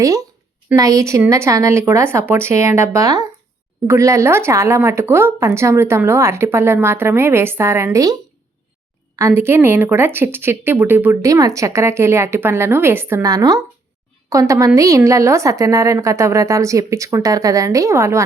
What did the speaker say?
నా ఈ చిన్న ఛానల్ని కూడా సపోర్ట్ చేయండి అబ్బా. గుళ్ళల్లో చాలా మటుకు పంచామృతంలో అరటిపళ్ళను మాత్రమే వేస్తారండి. అందుకే నేను కూడా చిట్టి చిట్టి బుడ్డి బుడ్డి మన చక్కెరకేళి అరటి పండ్లను వేస్తున్నాను. కొంతమంది ఇండ్లలో సత్యనారాయణ కథ వ్రతాలు చెప్పించుకుంటారు కదండి, వాళ్ళు.